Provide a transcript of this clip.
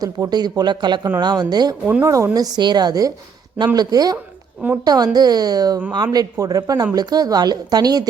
போட்டு இது போல் கலக்கணுன்னா வந்து ஒன்றோட ஒன்று சேராது. நம்மளுக்கு முட்டை வந்து ஆம்லேட் போடுறப்ப நம்மளுக்கு அது தனியே.